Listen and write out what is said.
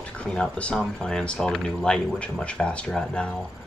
To clean out the sump, I installed a new light, which I'm much faster at now.